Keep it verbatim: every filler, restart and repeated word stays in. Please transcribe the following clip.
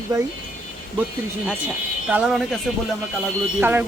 By বত্রিশ ইঞ্চি। আচ্ছা। Colour অনেক আছে বললে আমরা কালারগুলো দিয়ে কালার।